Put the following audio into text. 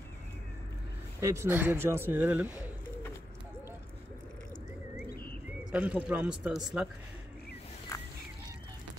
Hepsine güzel bir can suyu verelim. Zaten toprağımız da ıslak.